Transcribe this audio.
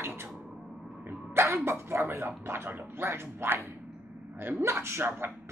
And down before me a bottle of red wine. I am not sure what.